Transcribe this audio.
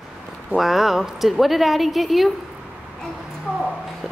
Wow. What did Addie get you? A toy.